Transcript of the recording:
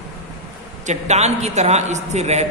चट्टान की तरह स्थिर रहते।